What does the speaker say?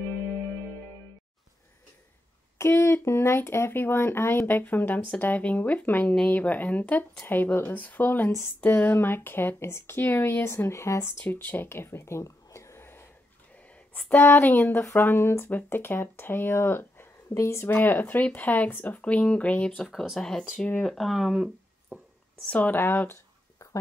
Good night, everyone. I am back from dumpster diving with my neighbor and the table is full and still my cat is curious and has to check everything. Starting in the front with the cat tail, these were 3 packs of green grapes. Of course, I had to sort out quite